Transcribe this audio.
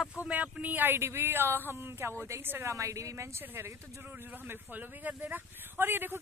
आपको मैं अपनी आईडी भी हम क्या बोलते हैं इंस्टाग्राम आईडी भी मेंशन करेंगे, तो जरूर जरूर हमें फॉलो भी कर देना। और ये देखो।